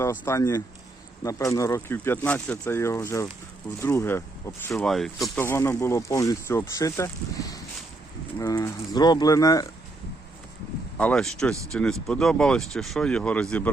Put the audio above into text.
Останні, напевно, років 15 це його вже вдруге обшивають. Тобто воно було повністю обшите, зроблене, але щось чи не сподобалось, чи що, його розібрали.